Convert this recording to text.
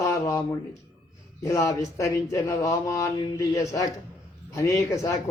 రాముణ్ణి. ఇలా విస్తరించిన రామానందీయ శాఖ అనేక శాఖ.